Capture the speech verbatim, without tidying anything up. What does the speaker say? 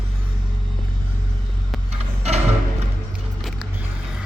(no speech)